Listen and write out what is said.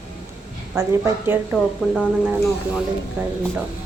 അപ്പം അതിന് പറ്റിയൊരു ടോപ്പ് ഉണ്ടോയെന്ന് ഇങ്ങനെ നോക്കിക്കൊണ്ടിരിക്കുകയായിരുന്നു കേട്ടോ.